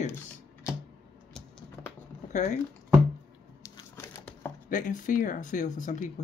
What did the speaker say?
Okay? They're in fear, I feel, for some people.